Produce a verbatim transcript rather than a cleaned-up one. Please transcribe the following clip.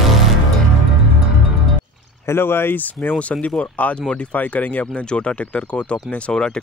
Hello guys, मैं हूं संदीप और आज मॉडिफाई करेंगे अपने जोटा ट्रैक्टर को। तो अपने सौरा।